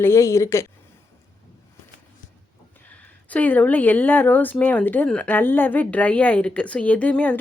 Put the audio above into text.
இருக்குது. ஸோ இதில் உள்ள எல்லா ரோஸுமே வந்துட்டு நல்லாவே ட்ரை ஆகிருக்கு. ஸோ எதுவுமே வந்துட்டு.